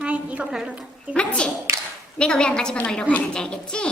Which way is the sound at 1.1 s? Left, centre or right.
Centre.